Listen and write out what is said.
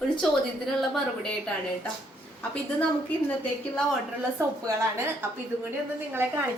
ഒരു ചോദ്യത്തിനുള്ള മറുപടി ആയിട്ടാണ് കേട്ടോ. അപ്പൊ ഇത് നമുക്ക് ഇന്നത്തേക്കുള്ള ഓർഡറുള്ള സോപ്പുകളാണ്. അപ്പൊ ഇതും കൂടി ഒന്ന് നിങ്ങളെ കാണിക്കാം.